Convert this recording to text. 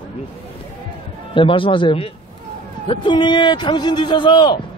네, 말씀하세요. 대통령에 당신 주셔서.